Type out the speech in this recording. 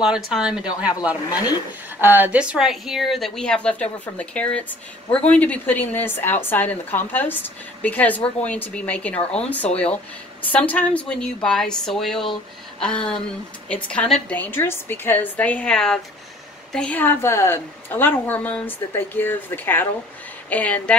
Lot of time and don't have a lot of money. This right here that we have left over from the carrots, we're going to be putting this outside in the compost because we're going to be making our own soil. Sometimes when you buy soil, it's kind of dangerous because they have a lot of hormones that they give the cattle, and that